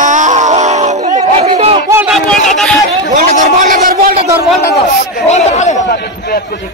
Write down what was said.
ବଲଟା ଧର, ବଲଟା ଧର, ବଲଟା ଧର, ବଲଟା ଧର।